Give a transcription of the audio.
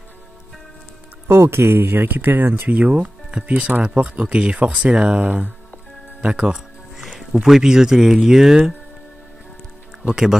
Ok, j'ai récupéré un tuyau. Appuyez sur la porte. Ok, j'ai forcé la... D'accord. Vous pouvez piloter les lieux. Ok, bah.